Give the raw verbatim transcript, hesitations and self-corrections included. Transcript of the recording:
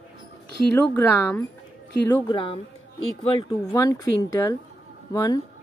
Kilogram kilogram equal to one quintal one.